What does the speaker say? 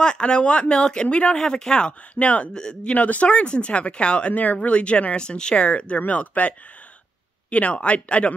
And I want milk, and we don't have a cow. Now, you know, the Sorensens have a cow, and they're really generous and share their milk, but, you know, I don't.